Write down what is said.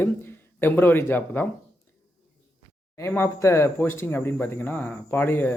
Temporary job தான். Name of the posting அப்படின்னு பார்த்தீங்கன்னா.